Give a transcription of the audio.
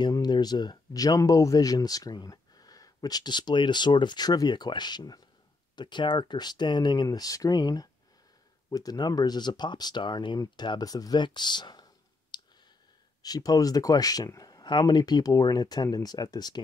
There's a jumbo vision screen, which displayed a sort of trivia question. The character standing in the screen with the numbers is a pop star named Tabitha Vixx. She posed the question, how many people were in attendance at this game?